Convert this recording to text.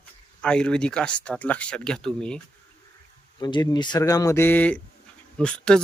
आयुर्वेदिक असतात, लक्षात घ्या तुम्ही. म्हणजे निसर्गामध्ये नुसतंच.